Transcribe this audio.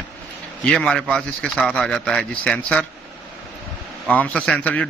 ये हमारे पास इसके साथ आ जाता है जी सेंसर, आम सा सेंसर जो।